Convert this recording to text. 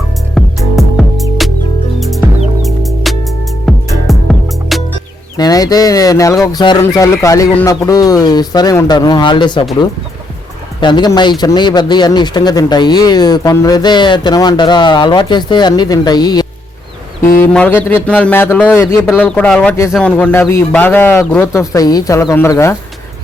నేనైతే నెలకు ఒకసారి 2 సార్లు ఖాళీగా ఉన్నప్పుడు ఇస్తూనే ఉంటాను హాలిడేస్ అప్పుడు. అందుకే మా ఈ చిన్నవి పెద్దవి అన్నీ ఇష్టంగా తింటాయి. కొందరైతే తినమంటారు, అలవాటు చేస్తే అన్నీ తింటాయి. ఈ మొలకెత్తిన విత్తనాల మేతలో ఎదిగే పిల్లలు కూడా అలవాటు చేసామనుకోండి, అవి బాగా గ్రోత్ వస్తాయి చాలా తొందరగా.